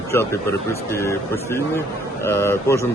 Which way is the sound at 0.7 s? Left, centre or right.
Centre.